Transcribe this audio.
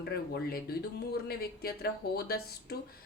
ಒಳ್ಳೆಯದು. ಇದು ಮೂರನೇ ವ್ಯಕ್ತಿ ಹತ್ರ ಹೋದಷ್ಟು.